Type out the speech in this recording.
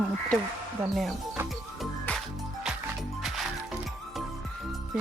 മുറ്റം തന്നെയാണ്.